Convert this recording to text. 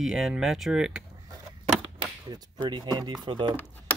EN metric. It's pretty handy for the